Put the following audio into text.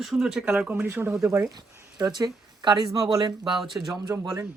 সুন্দর হচ্ছে কালার কম্বিনেশনটা হতে পারে। এটা হচ্ছে কারিজমা বলেন বা হচ্ছে জমজম বলেন।